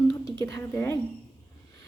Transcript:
টিকে থাকতে দেয়?